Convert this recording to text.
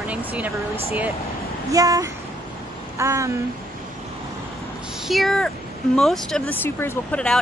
Morning, so you never really see it. Yeah. Here, most of the supers will put it out.